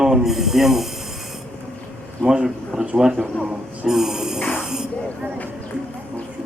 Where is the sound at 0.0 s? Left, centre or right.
Centre.